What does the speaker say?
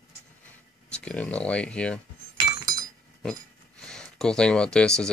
Let's get in the light here. Cool thing about this is